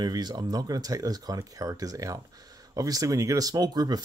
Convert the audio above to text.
Movies, I'm not going to take those kind of characters out. Obviously, when you get a small group of